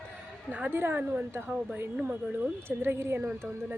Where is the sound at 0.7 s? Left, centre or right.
Right.